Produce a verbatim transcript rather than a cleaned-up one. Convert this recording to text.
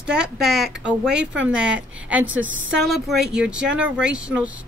Step back away from that and to celebrate your generational